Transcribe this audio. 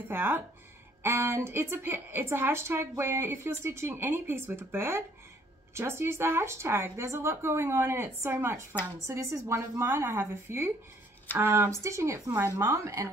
Without. And it's a hashtag where if you're stitching any piece with a bird, just use the hashtag. There's a lot going on and it's so much fun. So this is one of mine. I have a few. Stitching it for my mum, and